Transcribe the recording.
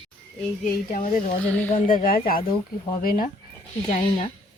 এই যে এইটা আমাদের রজনীগন্ধা গাছ, আদৌ কি হবে না কি জানি না।